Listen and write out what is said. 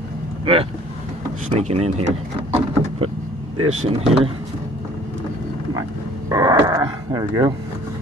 Sneaking in here. Put this in here. There we go.